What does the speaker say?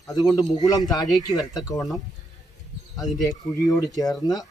അതുകൊണ്ട് മുകുളം താഴേക്ക് വരത്തക്കവണ്ണം അതിൻ്റെ കുഴിയോട് ചേർന്ന്